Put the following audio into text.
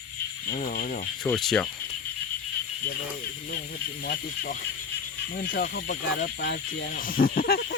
เร็วเร็ว โซเชียล เดี๋ยวไปลงหมอติ๊กต็อก มื่นเช้าเขาประกาศว่าปลาเสียเนาะ